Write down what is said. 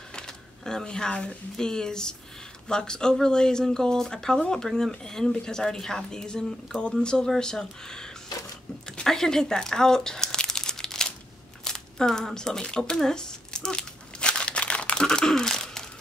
And then we have these Luxe overlays in gold. I probably won't bring them in because I already have these in gold and silver, so I can take that out. So let me open this.